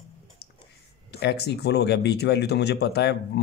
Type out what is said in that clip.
तो x equal हो गया, b की वैल्यू तो मुझे पता है।